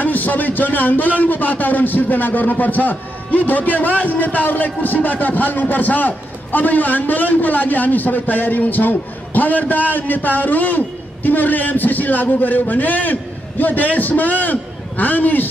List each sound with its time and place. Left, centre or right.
0.0 s a man's voice: left